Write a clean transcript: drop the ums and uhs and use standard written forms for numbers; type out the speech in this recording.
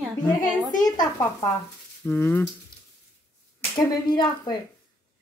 Virgencita, papá. ¿Qué me miras, pues?